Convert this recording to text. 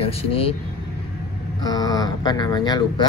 Yang sini apa namanya lubang.